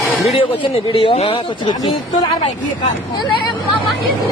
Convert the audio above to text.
Video করছেন নি video? হ্যাঁ, করছি করছি।